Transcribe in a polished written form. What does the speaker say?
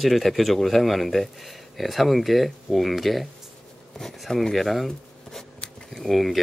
대표적으로 사용하는데 3음계, 5음계, 3음계랑 5음계.